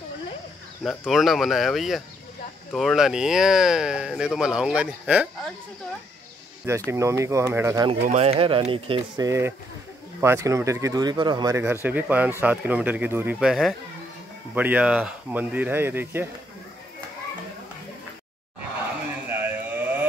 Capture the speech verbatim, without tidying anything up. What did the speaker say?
ना तोड़ना मना है भैया, तोड़ना नहीं है, नहीं तो मैं लाऊंगा नहीं है। अष्टमी नवमी को हम हैड़ाखान घूम आए हैं। रानी खेत से पाँच किलोमीटर की दूरी पर और हमारे घर से भी पाँच सात किलोमीटर की दूरी पर है। बढ़िया मंदिर है ये देखिए।